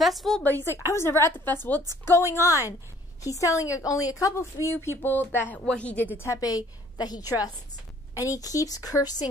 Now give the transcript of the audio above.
Festival, but he's like, I was never at the festival. What's going on? He's telling only a couple few people that what he did to Teppei that he trusts. And he keeps cursing.